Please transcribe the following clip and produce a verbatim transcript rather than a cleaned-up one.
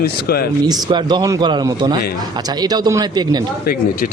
Square. Square দহন করার মতো না? হ্যাঁ। আচ্ছা, এটাও তো মনে হয় প্রেগনেন্ট। প্রেগনেন্ট।